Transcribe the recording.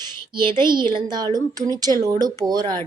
எதை இழந்தாலும் துணிச்சலோடு போராடு.